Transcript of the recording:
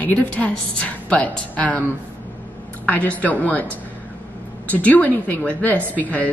Negative test, but I just don't want to do anything with this because